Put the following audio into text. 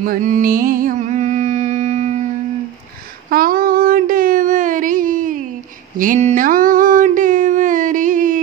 மன்னியும். ஆண்டவரே, என் ஆண்டவரே.